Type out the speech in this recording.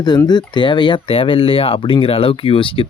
இது வந்து தேவையா தேவையில்லையா அப்படிங்கிற அளவுக்கு யோசிக்க.